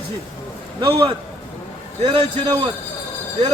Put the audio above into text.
90, 8390.